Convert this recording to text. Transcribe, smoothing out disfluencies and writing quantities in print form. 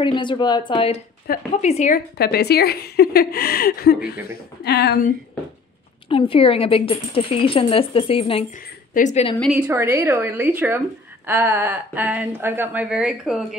Pretty miserable outside. Puppy's here. Pepe's here. Puppy, Pepe. I'm fearing a big defeat in this evening. There's been a mini tornado in Leitrim, and I've got my very cool.